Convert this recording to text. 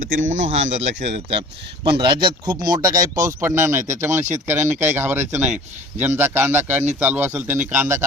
पडतील म्हणून हा अंदाज लक्षात घ्यायचा. पण राज्यात खूप मोठा काही पाऊस पडणार नाही, त्याच्यामुळे शेतकऱ्यांनी काही घाबरायचं नाही. ज्यांचा कांदा काढणी चालू असेल त्यांनी कांदा.